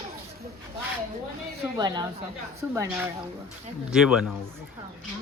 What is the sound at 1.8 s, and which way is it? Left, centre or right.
A woman's voice, centre.